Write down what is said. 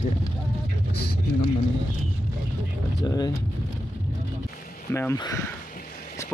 ꯏꯪꯉꯝꯃꯅꯤ, ꯐꯖꯔꯦ ꯃꯌꯥꯝ।